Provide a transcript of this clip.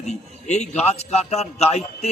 এই গাছ কাটার দায়িত্বে।